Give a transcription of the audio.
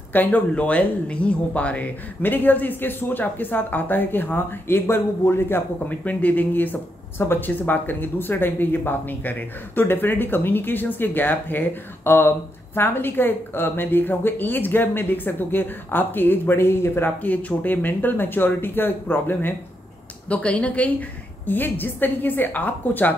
Kind of loyal नहीं हो पा रहे। मेरे ख्याल से इसके सोच आपके साथ आता है कि हाँ एक बार वो बोल रहे कि आपको कमिटमेंट दे देंगे, ये सब अच्छे से बात करेंगे, दूसरे टाइम पे ये बात नहीं कर रहे। तो डेफिनेटली कम्युनिकेशंस के गैप है। फैमिली का एक मैं देख रहा हूँ कि एज गैप में देख सकता हूँ कि आपके एज बड़े हैं या फिर आपके एज छोटे, मेंटल मैच्योरिटी का एक प्रॉब्लम है। तो कहीं ना कहीं ये जिस तरीके से आपको चाहते